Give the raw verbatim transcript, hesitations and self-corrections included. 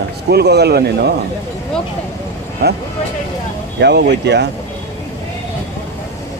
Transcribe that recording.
ಸ್ಕೂಲ್ಗೆ ಹೋಗಲ್ವಾ ನೀನು? ಹಾಂ, ಯಾವಾಗ ಹೋಯ್ತೀಯಾ?